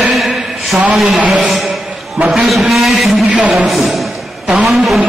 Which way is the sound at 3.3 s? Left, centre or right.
Right.